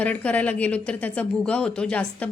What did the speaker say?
भरड करायला गेलो तर त्याचा भुगा होतो जास्त.